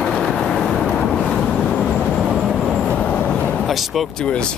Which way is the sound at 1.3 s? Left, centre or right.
Centre.